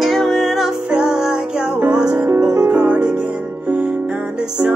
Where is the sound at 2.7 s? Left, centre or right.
Right.